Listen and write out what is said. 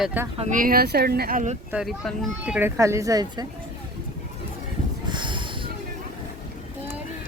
आता आम्ही ह्या साईडने आलो, तरी पण तिकडे खाली जायचंय.